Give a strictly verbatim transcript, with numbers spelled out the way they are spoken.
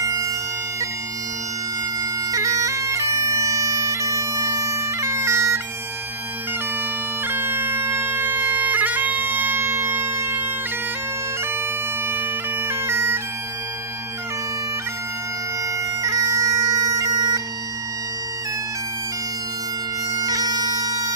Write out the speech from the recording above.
(no speech)